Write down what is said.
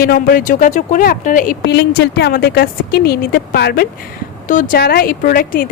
এই নম্বরে যোগাযোগ করে আপনারা এই পিলিং জেলটি আমাদের কাছ থেকে নিয়ে নিতে পারবেন। তো যারা এই প্রোডাক্টটি নিতে